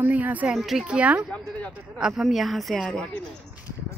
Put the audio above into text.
हमने यहाँ से एंट्री किया, अब हम यहाँ से आ रहे हैं।